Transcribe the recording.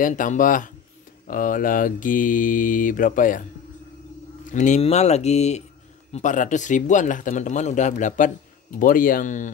Tambah lagi berapa ya? Minimal lagi 400 ribuan lah teman-teman udah dapat bor yang